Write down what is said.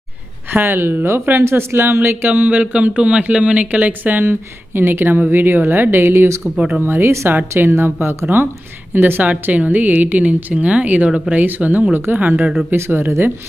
Hello friends, அஸ்ஸலாமு அலைக்கும். Welcome to Magizhamuni collection. இன்றைக்கி நம்ம வீடியோவில் டெய்லி யூஸ்க்கு போடுற மாதிரி ஷார்ட் செயின் தான் பார்க்குறோம். இந்த ஷார்ட் செயின் வந்து 18 இன்ச்சுங்க. இதோட ப்ரைஸ் வந்து உங்களுக்கு 100 ருபீஸ் வருது.